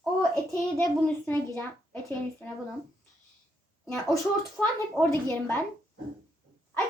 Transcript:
O eteği de bunun üstüne giyeceğim. Eteğin üstüne bunu. Yani o şortu falan hep orada giyerim ben. Ay.